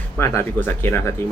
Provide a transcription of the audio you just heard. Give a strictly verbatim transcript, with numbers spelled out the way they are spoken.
Mahatā bhikkhusaṅghena saddhiṃ.